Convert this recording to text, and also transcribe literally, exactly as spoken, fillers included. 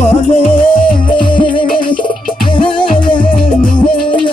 বলে।